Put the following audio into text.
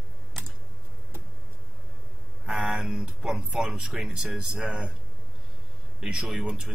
And one final screen, it says, are you sure you want to